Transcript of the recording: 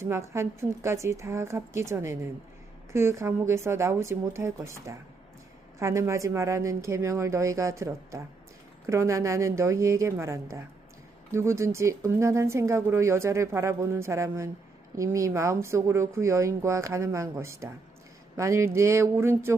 마지막 한 푼까지 다 갚기 전에는 그 감옥에서 나오지 못할 것이다. 간음하지 말라는 계명을 너희가 들었다. 그러나 나는 너희에게 말한다. 누구든지 음란한 생각으로 여자를 바라보는 사람은 이미 마음속으로 그 여인과 간음한 것이다. 만일 네 오른쪽